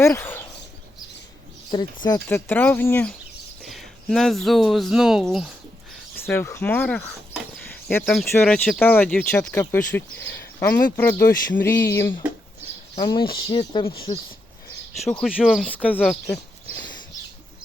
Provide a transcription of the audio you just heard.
30 травня. У нас знову все в хмарах. Я там вчора читала, дівчатка пишуть, а ми про дощ мріємо, а ми ще там щось. Що хочу вам сказати.